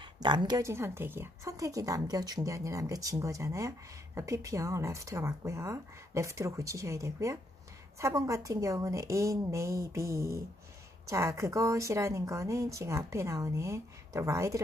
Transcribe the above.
남겨진 선택이야. 선택이 남겨준 게 아니라 남겨진 거잖아요. PP형 left가 맞고요. left로 고치셔야 되고요. 4번 같은 경우는 it may be. 자, 그것이라는 거는 지금 앞에 나오는 the ride를.